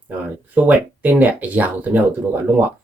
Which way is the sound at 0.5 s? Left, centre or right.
Right.